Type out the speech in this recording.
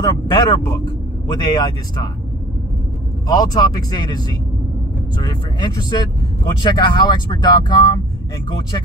Better book with AI this time. All topics A to Z. So if you're interested, go check out howexpert.com and go check